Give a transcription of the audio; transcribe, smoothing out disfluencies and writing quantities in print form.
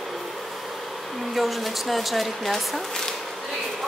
Я уже начинает жарить мясо.